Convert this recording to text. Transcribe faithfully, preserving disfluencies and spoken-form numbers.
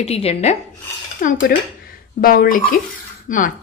കിട്ടിയിട്ടുണ്ട്. നമുക്കൊരു ബൗളിലേക്ക് മാറ്റാം.